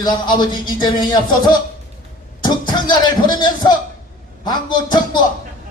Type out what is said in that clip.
아버지 이재명이 앞서서 죽창가를 부르면서 한국 정부와